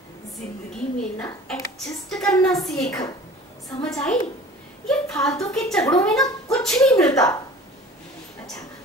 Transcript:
जिंदगी में ना एडजस्ट करना सीख, समझ आई? ये फालतू के झगड़ों में ना कुछ नहीं मिलता। अच्छा।